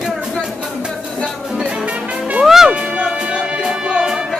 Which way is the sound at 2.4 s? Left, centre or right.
Centre.